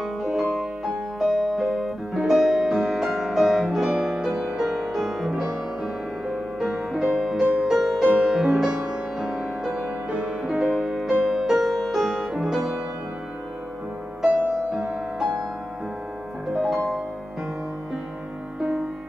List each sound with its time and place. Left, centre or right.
0.0 s music: centre
0.8 s music: centre
5.3 s music: centre
16.5 s music: centre
18.6 s music: centre